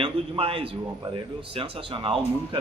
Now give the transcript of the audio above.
Demais, viu? Um aparelho sensacional, nunca